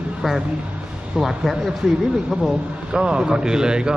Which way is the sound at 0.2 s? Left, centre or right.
Centre.